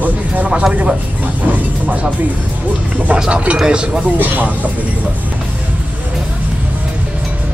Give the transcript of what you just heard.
Oh, ini saya lemak sapi coba. Lemak sapi. Lemak sapi guys. Waduh, mantap ini coba.